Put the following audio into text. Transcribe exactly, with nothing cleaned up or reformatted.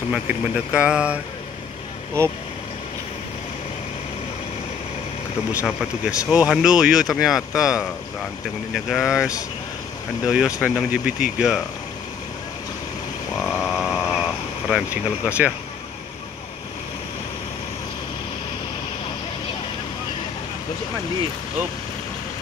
Semakin mendekat. Op. Ketemu siapa tuh guys? Oh, Handoyo ternyata. Ganteng unitnya guys. Handoyo Selendang J B tiga. Wah, keren single gas ya. Belum siap mandi. Op.